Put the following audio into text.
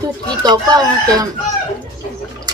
Chỉ tao có cái.